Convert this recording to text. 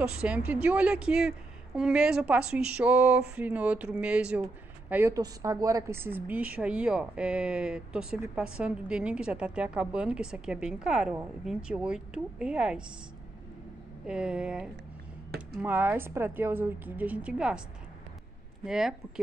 Tô sempre de olho aqui. Um mês eu passo enxofre, no outro mês eu... Aí eu tô agora com esses bichos aí, ó. Tô sempre passando o Denim, que já tá até acabando, que esse aqui é bem caro, ó. R$ 28. Mas pra ter as orquídeas a gente gasta, né? Porque